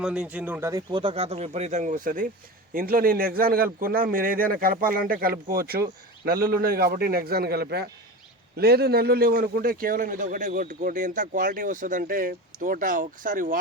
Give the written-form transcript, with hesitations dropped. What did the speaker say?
సంబంధించింది ఉంటుంది. పూత కాత విపరీతంగా వస్తుంది. ఇంట్లో నేను నెక్సాన్ కలుపుకున్నా, మీరు ఏదైనా కలపాలంటే కలుపుకోవచ్చు. నల్లులు ఉన్నాయి కాబట్టి నెక్సాన్ కలిపా. లేదు నల్లు లేవు అనుకుంటే కేవలం ఇది ఒకటే కొట్టుకోండి. ఎంత క్వాలిటీ వస్తుందంటే తోట ఒకసారి.